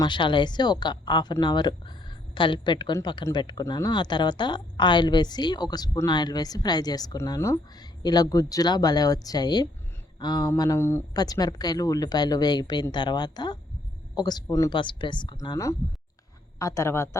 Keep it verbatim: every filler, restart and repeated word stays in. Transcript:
మసాలా వేసి ఒక half an hour కలిపి పెట్టుకొని పక్కన పెట్టుకున్నాను. ఆ తర్వాత ఆయిల్ వేసి ఒక స్పూన్ ఆయిల్ వేసి ఫ్రై చేసుకున్నాను. ఇలా గుజ్జులా భలే వచ్చాయి. మనం పచ్చిమిరపకాయలు ఉల్లిపాయలు వేగిపోయిన తర్వాత ఒక స్పూన్ పసుపు వేసుకున్నాను. ఆ తర్వాత.